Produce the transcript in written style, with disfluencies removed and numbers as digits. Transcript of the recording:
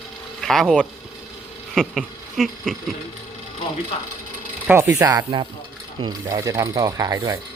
ขาโหด ท่อปีศาจ ท่อปีศาจนะครับ เดี๋ยวจะทำท่อขายด้วย